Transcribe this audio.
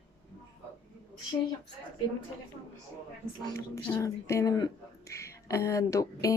Şey yapsaydık, benim telefon hızlandırılmış. Benim en